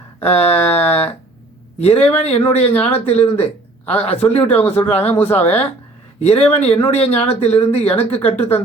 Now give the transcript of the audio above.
இறைவன் என்னுடைய ஞானத்திலிருந்து சொல்லிவிட்டு அவங்க சொல்கிறாங்க மூசாவை, இறைவன் என்னுடைய ஞானத்திலிருந்து எனக்கு கற்றுத்தந்த.